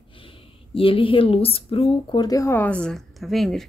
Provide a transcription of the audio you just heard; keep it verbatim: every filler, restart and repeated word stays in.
E ele reluz pro cor-de-rosa, tá vendo? Ele